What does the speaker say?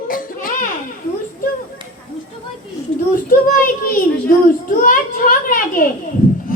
হ্যাঁ, দুষ্টু দুষ্টু বই কি, দুষ্টু আর ঝগড়াটে।